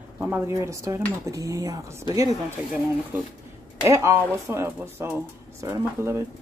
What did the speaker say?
I'm about to get ready to stir them up again, y'all, because spaghetti's don't take that long to cook at all whatsoever. So stir them up a little bit.